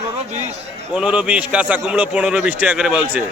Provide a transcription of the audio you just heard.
15-20, কাঁচা কুমড়ো 15-20 টাকা করে বলছে।